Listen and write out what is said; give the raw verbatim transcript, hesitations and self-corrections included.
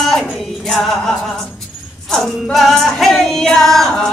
헤야 한바 헤야.